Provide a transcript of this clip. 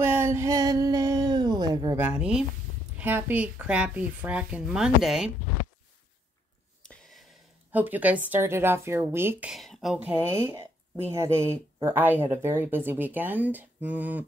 Well, hello, everybody. Happy crappy frackin' Monday. Hope you guys started off your week okay. I had a very busy weekend.